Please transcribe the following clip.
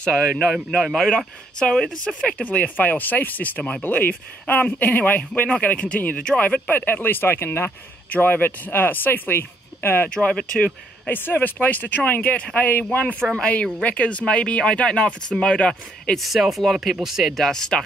So no motor. So it's effectively a fail-safe system, I believe. Anyway, we're not going to continue to drive it, but at least I can drive it safely, drive it to a service place to try and get a one from a wreckers maybe. I don't know if it's the motor itself. A lot of people said stuck.